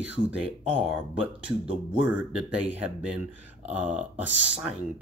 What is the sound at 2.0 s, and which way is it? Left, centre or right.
Speech, centre.